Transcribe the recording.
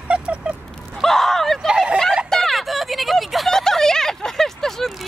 ¡Oh! ¡Esto me encanta! Todo tiene que picar. ¡Puto 10! Esto es un 10.